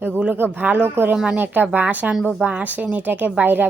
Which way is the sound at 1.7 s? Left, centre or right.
Right.